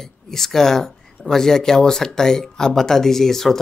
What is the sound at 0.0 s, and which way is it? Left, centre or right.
Speech, centre.